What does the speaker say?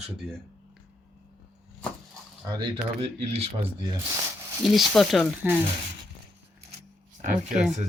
দিয়ে। আর এইটা হবে ইলিশ মাছ দিয়ে। ইলিশ পটল, হ্যাঁ। আর কি আছে?